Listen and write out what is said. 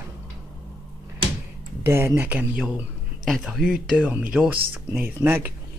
De nekem jó. Ez a hűtő, ami rossz, nézd meg.